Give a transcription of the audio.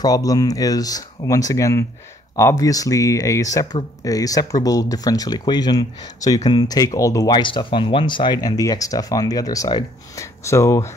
Problem is, once again, obviously a separable differential equation, so you can take all the y stuff on one side and the x stuff on the other side. So